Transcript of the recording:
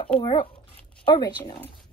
Or original.